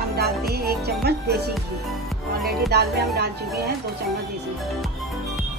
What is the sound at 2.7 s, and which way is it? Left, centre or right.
Speech, right.